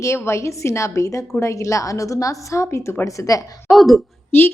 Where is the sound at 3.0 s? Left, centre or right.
Left.